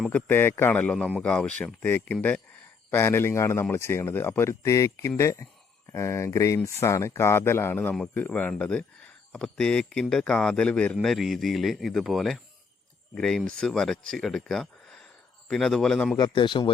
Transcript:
നമുക്ക് തേക്കാണല്ലോ നമുക്ക് ആവശ്യം. തേക്കിന്റെ പാനലിംഗ് ആണ് നമ്മൾ ചെയ്യണത്. അപ്പോൾ ഒരു തേക്കിന്റെ ഗ്രെയിൻസാണ്, കാതലാണ് നമുക്ക് വേണ്ടത്. അപ്പോൾ തേക്കിന്റെ കാതൽ വരുന്ന രീതിയിൽ ഇതുപോലെ ഗ്രെയിൻസ് വരച്ച് എടുക്കുക. പിന്നെ അതുപോലെ നമുക്ക് അത്യാവശ്യം